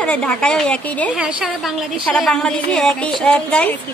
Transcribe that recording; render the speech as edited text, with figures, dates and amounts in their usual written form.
ঢাকায়ও একই রেট। হ্যাঁ, সারা বাংলাদেশে একই প্রাইস।